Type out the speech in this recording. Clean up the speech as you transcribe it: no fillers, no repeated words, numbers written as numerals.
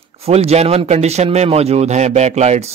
Full genuine condition में मौजूद हैं बैक लाइट्स।